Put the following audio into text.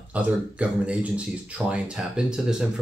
Other government agencies try and tap into this information.